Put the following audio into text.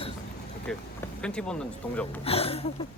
이렇게 팬티 벗는 동작으로.